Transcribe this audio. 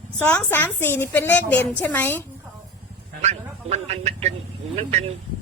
234นี่เป็นเลขเด่นใช่ไหม มันเป็น